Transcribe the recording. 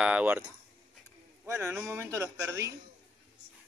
Huarte? Bueno, en un momento los perdí.